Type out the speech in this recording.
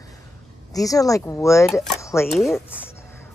These are like wood plates.